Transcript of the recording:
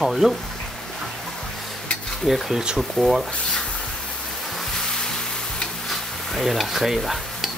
烤肉也可以出锅了，可以了，可以了。